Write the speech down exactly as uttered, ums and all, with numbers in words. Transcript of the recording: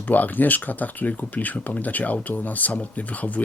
Była Agnieszka, ta, której kupiliśmy, pamiętacie, auto, ona samotnie wychowuje.